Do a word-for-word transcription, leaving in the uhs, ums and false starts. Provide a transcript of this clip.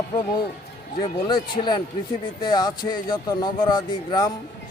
প্রভু যে বলেছিলেন, পৃথিবীতে আছে যত নগরাদি গ্রাম।